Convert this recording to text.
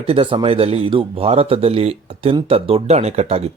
ಕಟ್ಟಿದ ಸಮಯದಲ್ಲಿ ಇದು ಭಾರತದಲ್ಲಿ ಅತ್ಯಂತ ದೊಡ್ಡ ಅಣೆಕಟ್ಟಾಗಿತ್ತು.